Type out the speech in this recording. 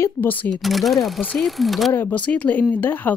بسيط، مضارع بسيط، مضارع بسيط، لأن ده.